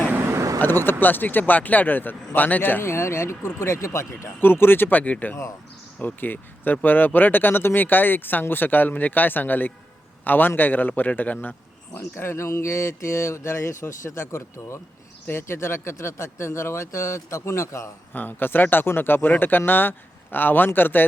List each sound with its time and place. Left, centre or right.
0.1 s vehicle: right
0.6 s speech: left
2.8 s speech: left
4.4 s speech: left
11.9 s speech: left
18.1 s speech: left